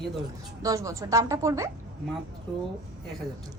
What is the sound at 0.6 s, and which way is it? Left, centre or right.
A woman's voice, centre.